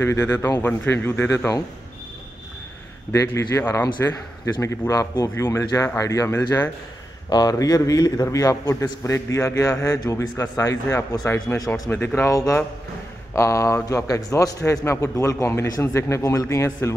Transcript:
भी दे देता हूँ, one frame view दे देता हूँ, देख लीजिए आराम से, जिसमें कि पूरा आपको व्यू मिल जाए, आइडिया मिल जाए। और रियर व्हील इधर भी आपको डिस्क ब्रेक दिया गया है, जो भी इसका साइज़ है आपको साइड्स में शॉर्ट्स में दिख रहा होगा। जो आपका एग्जॉस्ट है इसमें आपको डुअल कॉम्बिनेशंस देखने को मिलती हैं, सिल्वर।